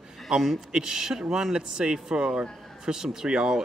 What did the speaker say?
It should run, let's say, for some 3 hours.